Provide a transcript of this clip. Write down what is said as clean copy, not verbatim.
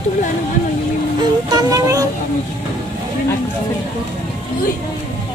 Wala nang ano, yung may mga.